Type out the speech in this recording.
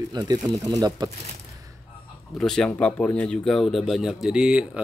Nanti teman-teman dapat. Terus yang pelapornya juga udah banyak. Jadi